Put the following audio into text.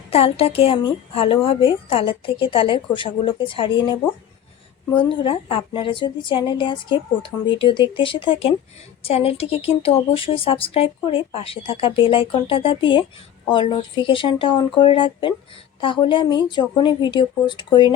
তালটাকে আমি ভালোভাবে তালের থেকে তালের খোসাগুলোকে ছাড়িয়ে নেব। বন্ধুরা, আপনারা যদি চ্যানেলে আজকে প্রথম ভিডিও দেখতে এসে থাকেন, চ্যানেলটিকে কিন্তু অবশ্যই সাবস্ক্রাইব করে পাশে থাকা বেল আইকনটা দাবিয়ে অল নোটিফিকেশানটা অন করে রাখবেন। তাহলে আমি যখনই ভিডিও পোস্ট করি।